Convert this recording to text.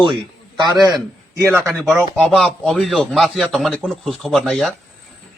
Current, i elakani borok obab obijog masiya tongmani kunu khoj khobor naiya.